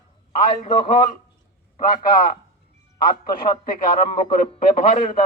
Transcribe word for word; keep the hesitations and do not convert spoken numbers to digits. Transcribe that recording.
আইল দখল, টাকা আত্মসাৎ থেকে আরম্ভ করে ব্যবহারের।